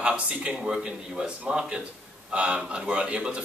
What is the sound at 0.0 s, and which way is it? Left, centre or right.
A man's voice, right.